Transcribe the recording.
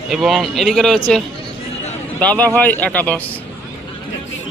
এবং এদিকে রয়েছে দাদাভাই একাদশ।